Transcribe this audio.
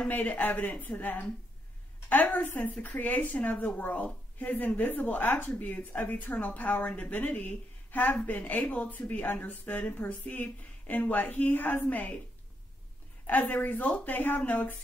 Made it evident to them. Ever since the creation of the world, his invisible attributes of eternal power and divinity have been able to be understood and perceived in what he has made. As a result, they have no